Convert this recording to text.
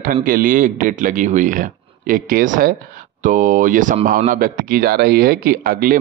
गठन के लिए एक डेट लगी हुई है, एक केस है, तो ये संभावना व्यक्त की जा रही है कि अगले।